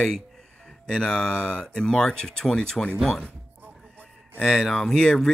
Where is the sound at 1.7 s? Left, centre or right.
Centre.